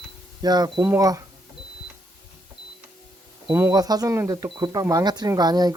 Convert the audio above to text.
야, 고모가 사줬는데 또 금방 망가뜨린 거 아니야, 이거?